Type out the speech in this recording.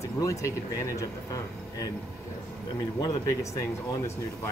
To really take advantage of the phone. And I mean, one of the biggest things on this new device.